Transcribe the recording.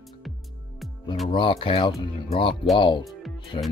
Little rock houses and rock walls. Soon